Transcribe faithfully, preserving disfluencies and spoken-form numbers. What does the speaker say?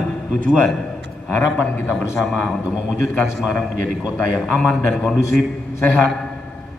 Tujuan harapan kita bersama untuk mewujudkan Semarang menjadi kota yang aman dan kondusif, sehat.